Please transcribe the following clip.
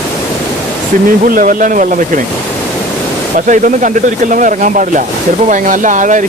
Swimming pool ലെവലിലാണ് വെള്ളം വെക്കണേ. പക്ഷേ ഇതൊന്നും കണ്ടിട്ട് ഒരിക്കലും നമ്മൾ ഇറങ്ങാൻ പാടില്ല. ചിലപ്പോൾ ഭയങ്കര നല്ല ആഴമായിരിക്കും.